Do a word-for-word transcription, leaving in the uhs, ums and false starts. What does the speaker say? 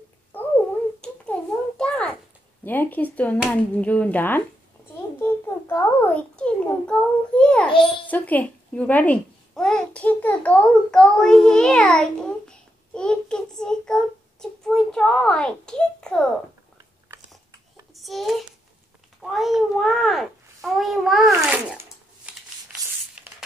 Go, we can go done. Yeah, kids do not you done. You can go, you can go here. It's okay. You ready? Wait, can go, go here. You can see go to put on. Kiko. See? Only one. Only one.